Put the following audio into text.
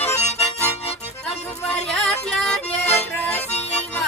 А говорят, я некрасива.